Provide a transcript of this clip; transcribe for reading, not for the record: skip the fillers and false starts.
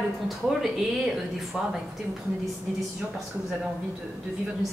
Le contrôle et des fois, bah, écoutez, vous prenez des décisions parce que vous avez envie de vivre d'une